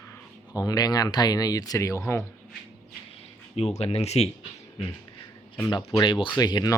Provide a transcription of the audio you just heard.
ของแรงงานไทยในอิสราเอลเฮา อยู่กันจั่งซี้ สำหรับผู้ใดบ่เคยเห็นเนาะ